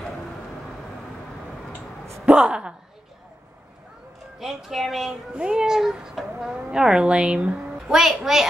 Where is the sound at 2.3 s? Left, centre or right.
Centre.